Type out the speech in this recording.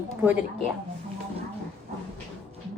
보여드릴게요.